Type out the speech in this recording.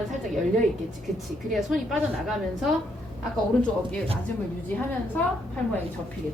살짝 열려 있겠지. 그치? 그래야 손이 빠져나가면서 아까 오른쪽 어깨의 낮음을 유지하면서 팔 모양이 접히겠지.